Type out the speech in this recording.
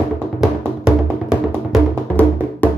(no speech)